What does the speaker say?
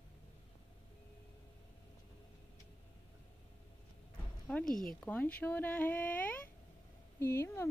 और ये कौन सो रहा है? ये।